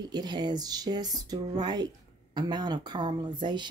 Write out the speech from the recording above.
It has just the right amount of caramelization.